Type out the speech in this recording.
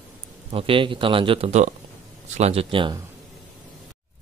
Oke, kita lanjut untuk selanjutnya.